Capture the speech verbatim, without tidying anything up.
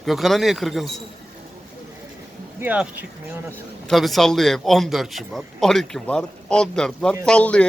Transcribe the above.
Gökhan'a niye kırgınsın? Bir af çıkmıyor ona. Tabi sallıyor hep on dört Şubat, on iki Mart, on dört Mart sallıyor.